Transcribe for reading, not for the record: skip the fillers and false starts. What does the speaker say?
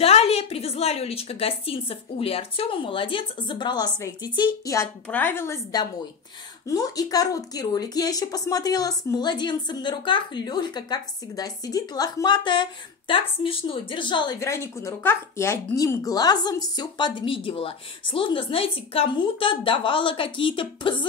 Далее привезла Лёлечка гостинцев Уле и Артему, молодец, забрала своих детей и отправилась домой. Ну и короткий ролик я еще посмотрела с младенцем на руках. Лёлька, как всегда, сидит лохматая, так смешно, держала Веронику на руках и одним глазом все подмигивала. Словно, знаете, кому-то давала какие-то